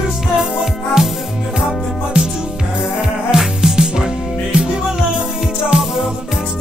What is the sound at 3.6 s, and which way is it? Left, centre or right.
Music, right.